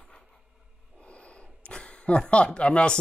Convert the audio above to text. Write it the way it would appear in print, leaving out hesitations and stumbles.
All right, our mouse